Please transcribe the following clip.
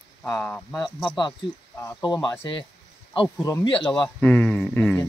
A hma bak chu ko a mahse au phurom miah lo a. Pathian.